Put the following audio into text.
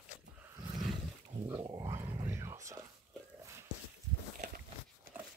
Wow,